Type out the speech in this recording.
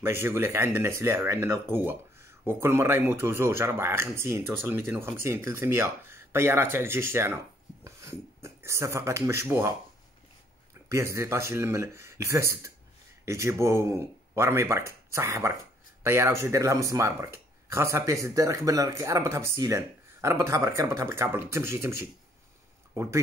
باش يقول لك عندنا سلاح وعندنا القوة، وكل مرة يموتوا زوج، 4، 50، توصل 250، 300 طيارات تاع الجيش تاعنا. الصفقات المشبوهة، pièces détachées الفاسد يجيبوه ورمي برك، صح برك، طيارة واش يدير لها مسمار برك، خاصها pièce ركب، اربطها بالسيلان، اربطها برك، اربطها بالكابل، تمشي تمشي.